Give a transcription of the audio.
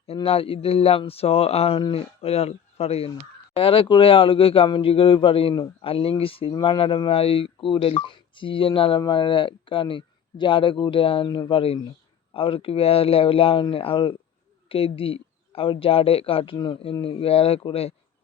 എന്നാൽ ഇതെല്ലാം ഷോ ആണെന്ന് ഒരാൾ പറയുന്നു. വേറെ കുറേ ആളുകൾ കമൻറ്റുകൾ പറയുന്നു, അല്ലെങ്കിൽ സിനിമാ നടന്മാരിൽ കൂടുതൽ സീരിയൽ നടന്മാർക്കാണ് ജാട കൂടുതലാണെന്ന് പറയുന്നു. അവർക്ക് വേറെ ലെവലാണെന്ന് അവർ കരുതി അവർ ജാട കാട്ടുന്നു എന്ന് വേറെ കുറേ.